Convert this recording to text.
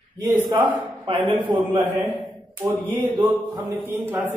ये इसका final formula है। और ये जो हमने तीन क्लासेस।